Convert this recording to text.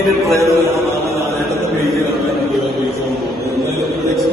Trailer കാണാൻ ലാലേട്ടന്റെ പേജിലാണ് റിലീസാകാൻ പോകുന്നത്. എന്തായാലും.